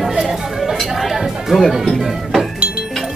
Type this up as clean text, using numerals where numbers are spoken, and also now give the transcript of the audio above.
요게 더.